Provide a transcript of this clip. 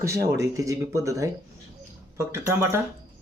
कशी आवडते त्याची बी पद्धत आहे. फक्त टमाटा.